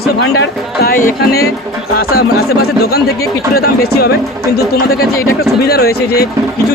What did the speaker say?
ভান্ডার, তাই এখানে আশেপাশের দোকান থেকে কিছুটা দাম বেশি হবে, কিন্তু তোমাদের কাছে এটা একটা সুবিধা রয়েছে যে কিছু।